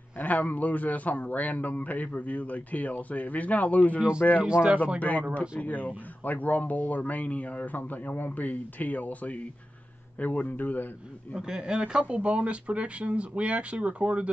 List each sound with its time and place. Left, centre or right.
0.2 s speech: left
4.4 s speech: right
5.6 s speech: left
11.3 s speech: centre